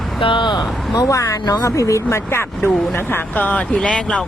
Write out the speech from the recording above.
ก็เมื่อวานน้องอภิวิทย์มาจับดูนะคะ ก็ทีแรกเรา